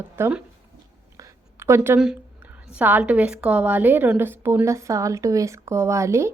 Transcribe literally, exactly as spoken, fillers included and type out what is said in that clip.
మొత్తం కొంచెం సాల్ట్ వేసుకోవాలి. రెండు స్పూన్ల సాల్ట్ వేసుకోవాలి.